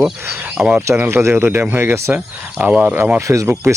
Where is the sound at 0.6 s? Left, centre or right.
Right.